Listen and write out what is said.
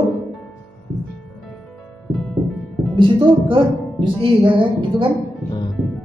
Habis itu ke juz'i kan, gitu kan?